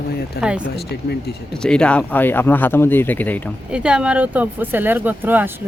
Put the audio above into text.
High school. Statement দিছে। আচ্ছা, এটা আপনার হাতের মধ্যে এটা কিটা এটা? এটা আমারও তো ছেলের গোত্র আসলো।